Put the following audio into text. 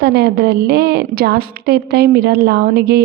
ಅದರಲ್ಲಿ ಜಾಸ್ತಿ ಟೈಮ್ ಇರಲ್ಲ ಅವನಿಗೆ.